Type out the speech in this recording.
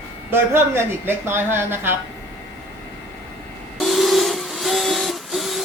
โดยเพิ่มเงินอีกเล็กน้อยเท่านั้นนะครับ